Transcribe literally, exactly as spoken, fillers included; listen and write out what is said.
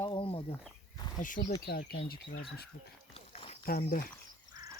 Olmadı. Ha, şuradaki erkenci kirazmış bak. Pembe.